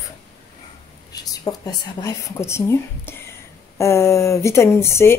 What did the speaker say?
Je supporte pas ça. Bref, on continue. Vitamine C.